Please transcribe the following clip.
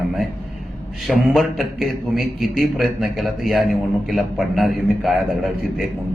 नाही. 100% तुम्ही किती प्रयत्न केला तर या निवडणुकीला पडणार, हे मी काळ्या दगडावरची रेख म्हणून.